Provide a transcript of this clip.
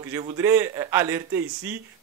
Je voudrais alerter ici.